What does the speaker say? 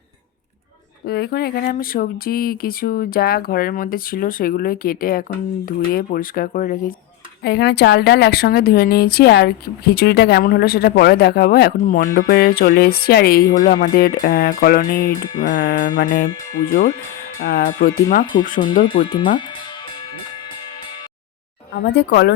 তো দেখুন, এখানে আমি সবজি কিছু যা ঘরের মধ্যে ছিল সেগুলোই কেটে এখন ধুয়ে পরিষ্কার করে রেখেছি। আর এখানে চাল ডাল একসঙ্গে ধুয়ে নিয়েছি। আর খিচুড়িটা কেমন হলো সেটা পরে দেখাবো। এখন মণ্ডপে চলে এসেছি। আর এই হলো আমাদের কলোনির মানে পুজোর প্রতিমা, খুব সুন্দর প্রতিমা। আমাদের কলোনি।